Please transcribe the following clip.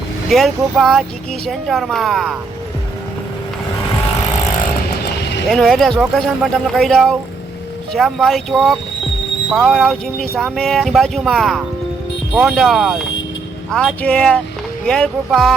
ગેલ કૃપા ચીકી સેન્ટરમાં. એનું address, location પણ તમને કહી દઉં. શ્યામવાડી ચોક, પાવર હાઉસ જીમની સામે બાજુમાં, ગોંડલ. આ છે ગેલ કૃપા.